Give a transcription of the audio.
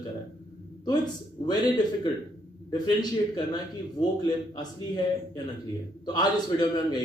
करा है। तो it's very difficult differentiate करना कि वो क्लिप असली है या नकली है। तो आज इस वीडियो में हम यही।